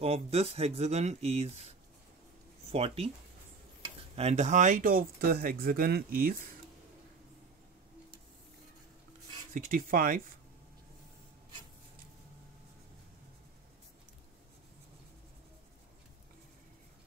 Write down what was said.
Of this hexagon is 40 and the height of the hexagon is 65.